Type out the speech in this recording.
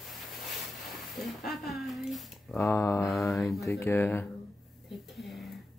Okay, bye bye. Bye. Take care. Take care.